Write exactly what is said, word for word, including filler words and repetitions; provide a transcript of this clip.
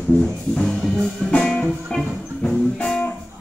(no speech)